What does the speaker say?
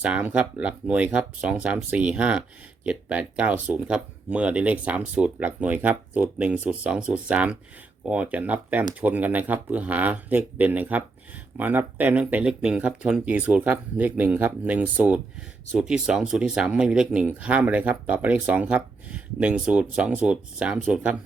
3ครับหลักหน่วยครับ2 3 4 5 7 8 9 0ครับเมื่อได้เลข 3 สูตรหลักหน่วยครับสูตร 1 สูตร 2 สูตร 3 ก็จะนับแต้มชนกันนะครับ เพื่อหาเลขเด่นนะครับ มานับแต้มตั้งแต่เลข1ครับชนกี่สูตรครับเลข1ครับ1สูตร สูตรที่ 2 สูตรที่ 3 ไม่มีเลข1ข้ามมาเลยครับ ต่อไปเลข2ครับ1สูตร 2 สูตร 3 สูตรครับ